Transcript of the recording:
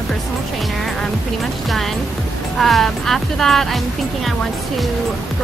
Personal trainer. I'm pretty much done. After that, I'm thinking I want to go